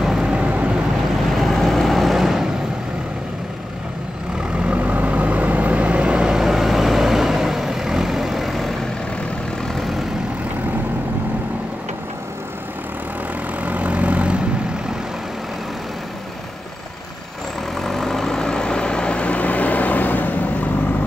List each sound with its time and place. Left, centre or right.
0.0 s vehicle: centre
0.4 s vehicle: right
1.3 s vehicle: centre
4.4 s vehicle: centre
13.6 s vehicle: right
17.7 s vehicle: centre; by 20.7 s left